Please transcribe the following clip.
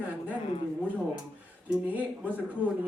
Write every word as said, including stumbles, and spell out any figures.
งานแน่นจริงๆคุณผู้ชม ทีนี้เมื่อสักครู่นี้